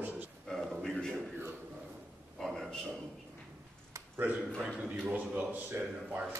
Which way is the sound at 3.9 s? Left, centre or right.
Right.